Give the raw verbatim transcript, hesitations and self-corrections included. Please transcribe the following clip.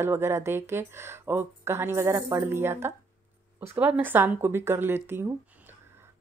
वगैरह दे के और कहानी वगैरह पढ़ लिया था। उसके बाद मैं शाम को भी कर लेती हूँ।